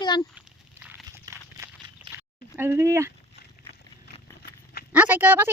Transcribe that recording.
ดือน เอ้ย เอาใส่เกิบ เอา